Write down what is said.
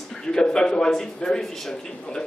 You can factorize it very efficiently, and that